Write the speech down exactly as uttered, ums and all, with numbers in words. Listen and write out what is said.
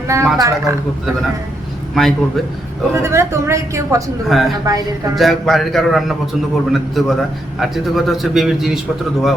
মা ছাড়া কারো করতে দেবে না, মাই করবে। তো করতে দেবে না, তোমরাই কেউ পছন্দ করবে হ্যাঁ না বাইরের কারো। যাক, বাইরের কারো রান্না পছন্দ করবে না, দ্বিতীয় কথা। আর তৃতীয় কথা হচ্ছে বেবির জিনিসপত্র ধোয়া।